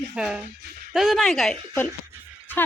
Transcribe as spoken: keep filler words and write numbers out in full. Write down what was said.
हा, तसं नाही काय पण. छान.